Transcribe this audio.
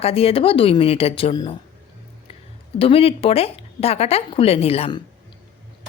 ঢাকা দিয়ে দেবো 2 মিনিটের জন্য। 2 মিনিট পরে ঢাকাটা খুলে নিলাম।